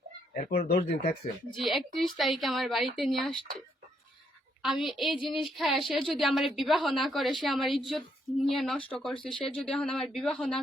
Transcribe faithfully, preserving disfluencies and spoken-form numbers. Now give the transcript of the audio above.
এরপর দশ দিন থাকছেন? জি, একত্রিশ তারিখে আমার বাড়িতে নিয়ে আসছে। আমি এই জিনিস খাই, সে যদি আমার বিবাহ না করে, সে আমার ইজ্জত নিয়ে নষ্ট করছে, সে যদি এখন আমার বিবাহ না।